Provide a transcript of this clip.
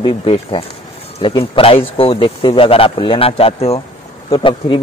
भी बेस्ट है, लेकिन प्राइस को देखते हुए अगर आप लेना चाहते हो तो टॉप 3।